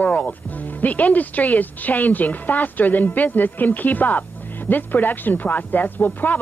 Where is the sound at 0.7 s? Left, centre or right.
Left.